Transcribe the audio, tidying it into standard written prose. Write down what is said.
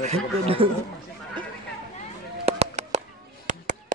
Aduh.